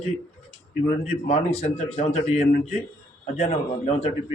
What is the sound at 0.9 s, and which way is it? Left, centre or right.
A man's voice, left.